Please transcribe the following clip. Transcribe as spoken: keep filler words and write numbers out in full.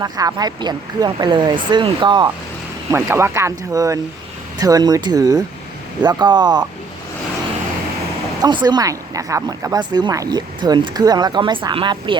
นะครับให้เปลี่ยนเครื่องไปเลย ซึ่งก็เหมือนกับว่าการ turn turn มือถือ แล้วก็ ต้องซื้อใหม่นะครับ เหมือนกับว่าซื้อใหม่ turn เครื่องแล้วก็ไม่สามารถเปลี่ยน